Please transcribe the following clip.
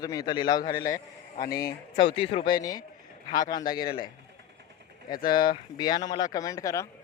तुम्ही, इथं लिलाव झालेला आहे आणि 34 रुपयांनी हा कांदा गेलेला आहे. याचं बियाणं मला कमेंट करा.